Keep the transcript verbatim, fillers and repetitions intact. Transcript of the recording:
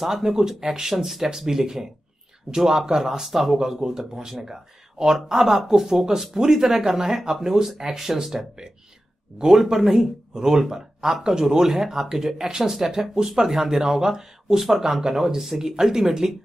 साथ में कुछ एक्शन स्टेप्स भी लिखें जो आपका रास्ता होगा उस गोल तक पहुंचने का। और अब आपको फोकस पूरी तरह करना है अपने उस एक्शन स्टेप पे, गोल पर नहीं, रोल पर। आपका जो रोल है, आपके जो एक्शन स्टेप है, उस पर ध्यान देना होगा, उस पर काम करना होगा, जिससे कि अल्टीमेटली।